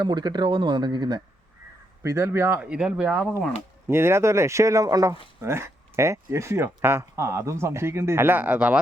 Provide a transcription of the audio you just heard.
മുടിക്കെട്ട് രോഗം എന്ന് പറഞ്ഞിരിക്കുന്നത്. അപ്പൊ ഇതാൽ വ്യാപകമാണ്. ഇനി ഇതിനകത്ത് വല്ല ലക്ഷ്യമെല്ലാം ഉണ്ടോ? യക്ഷിയോ? ആ. അതും സംശയിക്കേണ്ടി. അല്ല, തമാശ.